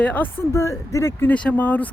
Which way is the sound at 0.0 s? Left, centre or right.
Centre.